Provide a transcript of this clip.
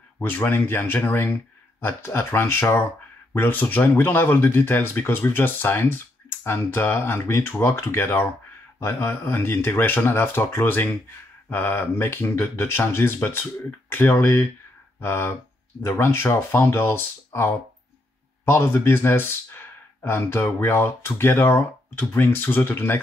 who's running the engineering at Rancher, will also join. We don't have all the details because we've just signed, and we need to work together on the integration and after closing, making the changes. But clearly, the Rancher founders are part of the business, and we are together to bring SUSE to the next